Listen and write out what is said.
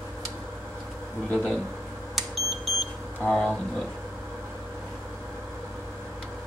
Ruleden Harald.